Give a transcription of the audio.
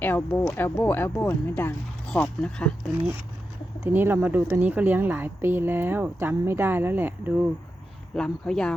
Elbow elbow elbow ไม่ด่างขอบนะคะ ตัวนี้ ทีนี้เรามาดูตัวนี้ก็เลี้ยงหลายปีแล้วจำไม่ได้แล้วแหละดู ลำเขายาว